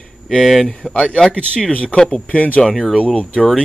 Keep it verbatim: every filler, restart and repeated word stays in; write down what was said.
And I, I could see there's a couple pins on here that are a little dirty.